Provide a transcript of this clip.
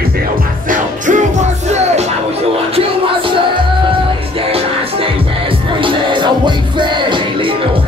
Kill myself. Kill myself. Why would you kill myself? Dead, I stay red, I wait fast. Ain't leaving.